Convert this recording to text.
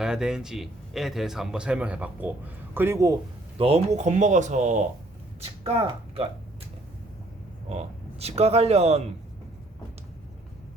되는지에 대해서 한번 설명해봤고, 그리고 너무 겁먹어서 치과, 그러니까 치과 관련.